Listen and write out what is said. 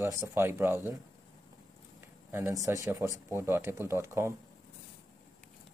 Safari browser and then search here for support.apple.com.